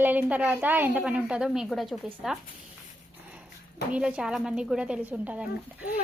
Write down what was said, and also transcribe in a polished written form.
వెళ్ళిన తర్వాత ఎంత పని ఉంటుందో మీకు కూడా చూపిస్తా. మీలో చాలామందికి కూడా తెలిసి ఉంటుంది అనమాట.